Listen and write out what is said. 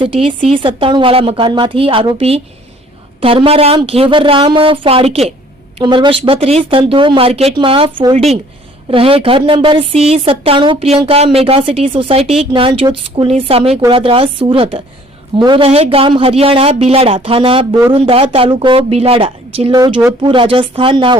City C 97 વાળા મકાનમાંથી આરોપી ધર્મારામ ઘેવરરામ ફાડકે, ઉંમર વર્ષ 32, ધંધો માર્કેટમાં ફોલ્ડિંગ, રહે ઘર number C 97, Priyanka mega city society, Gyanjyot સ્કૂલની સામે, ગોડાદરા, સુરત, મૂળ રહે ગામ હરિયાણા, બિલાડા, થાના બોરુંદા, તાલુકો બિલાડા, જિલ્લો જોધપુર, રાજસ્થાનના.